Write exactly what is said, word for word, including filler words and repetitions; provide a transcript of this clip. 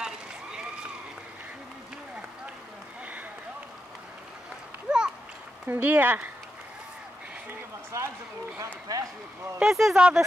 Yeah. This is all the